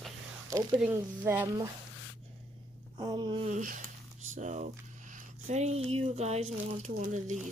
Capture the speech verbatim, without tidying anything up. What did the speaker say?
Opening them. Um, so if any of you guys want one of these.